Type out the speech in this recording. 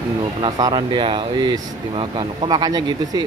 Penasaran dia, wis dimakan. Kok makannya gitu sih?